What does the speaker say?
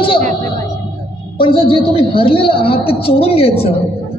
पण जर जे तुम्ही हरलेलं आहात ते चोरून घ्यायचं.